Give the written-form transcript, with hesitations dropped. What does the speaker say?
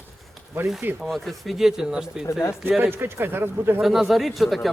Валентин. О, це свидетель наш стоїть, це клерик. Чекай, чекай, чекай, зараз буде Це на заріччя таке.